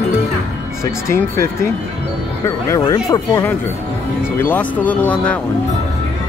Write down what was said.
1650. Remember, we're in for 400. So we lost a little on that one.